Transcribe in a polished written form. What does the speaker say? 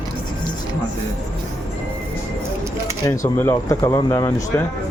En son böyle altta kalan da hemen üstte.